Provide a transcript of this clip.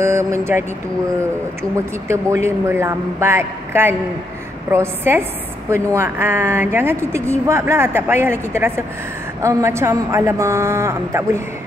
Menjadi tua. Cuma kita boleh melambatkan proses penuaan. Jangan kita give up lah. Tak payahlah kita rasa macam alamak, tak boleh.